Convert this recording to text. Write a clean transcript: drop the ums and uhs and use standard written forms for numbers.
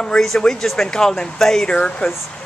Reason we've just been calling him Vader because